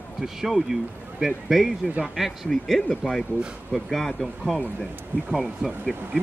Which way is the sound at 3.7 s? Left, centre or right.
Centre.